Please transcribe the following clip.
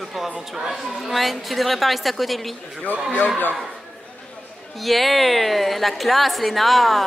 Port Aventura. Ouais, tu devrais pas rester à côté de lui. Bien. Yeah, la classe, Léna.